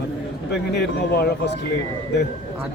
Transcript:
അപ്പൊ എങ്ങനെയായിരുന്നു വാഴ ഫസ്റ്റില്?